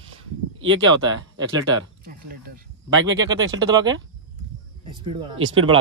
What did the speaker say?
ये क्या होता है? Accelerator. Accelerator. Bike में क्या करते हैं? एक्सेलेटर दबा के स्पीड बढ़ा।